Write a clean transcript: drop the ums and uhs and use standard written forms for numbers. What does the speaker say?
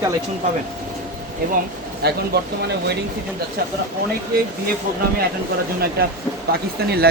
Collection পাবেন। এবং এখন বর্তমানে ওয়েডিং সিজন যাচ্ছে, আপনারা অনেকেই বিয়ে প্রোগ্রামে অ্যাটেন্ড করার জন্য একটা পাকিস্তানি।